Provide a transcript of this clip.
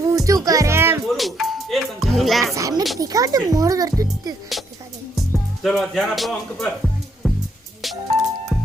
ઊંચું કરે એમ. બોલું એ સંખ્યા. સાહેબને દેખાવ તો મોડું કરતું. ચલો, ધ્યાન આપો અંક પર.